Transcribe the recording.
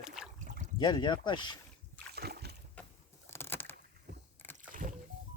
Gel yaklaş.